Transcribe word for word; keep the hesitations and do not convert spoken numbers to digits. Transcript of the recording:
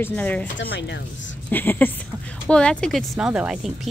Here's another. It's on my nose. Well, that's a good smell, though. I think.